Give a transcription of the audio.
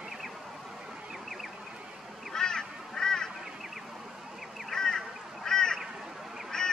(no speech)